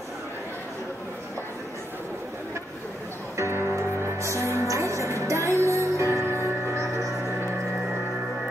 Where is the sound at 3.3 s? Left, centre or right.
Right.